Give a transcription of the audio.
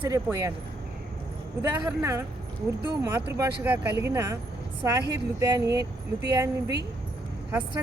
ఆశ్చర్యపోయాను. ఉదాహరణ, ఉర్దూ మాతృభాషగా కలిగిన సాహిర్ లుధియాన్వి, హస్రత్.